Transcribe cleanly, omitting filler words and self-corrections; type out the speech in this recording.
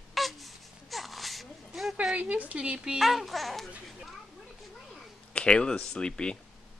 River, are you sleepy? Kayla's sleepy.